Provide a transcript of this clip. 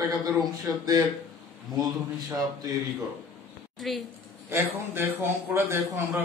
টাকা ধরে অংশীদারদের মূলধন হিসাব তৈরি করো। 3। এখন দেখো অঙ্কটা দেখো, আমরা।